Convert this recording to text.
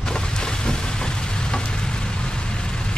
(no speech)